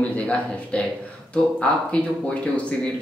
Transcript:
मिल जाएगा हैशटैग। तो आपकी जो पोस्ट है उससे।